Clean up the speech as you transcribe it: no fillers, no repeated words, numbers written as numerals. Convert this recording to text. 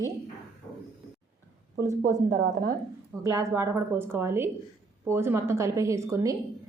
పులుసు పోసిన తర్వాత ఒక గ్లాస్ వాటర్ కూడా పోసుకోవాలి. పోసి మొత్తం కలిపేసుకుని.